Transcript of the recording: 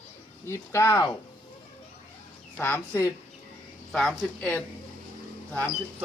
29 30 31 32